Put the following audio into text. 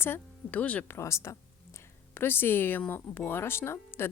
Це дуже просто. Просіюємо борошно,